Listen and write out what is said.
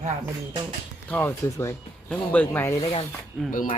ภาพไม่ดีต้องท่อสวยๆแล้วผมเบิกใหม่เลยแล้วกัน เบิ่งมา